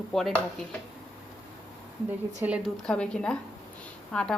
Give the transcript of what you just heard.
পরে ঢাকি, দেখি ছেলে দুধ খাবে কি না। আটা।